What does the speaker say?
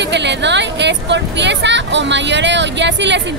Que le doy es por pieza o mayoreo. Ya si les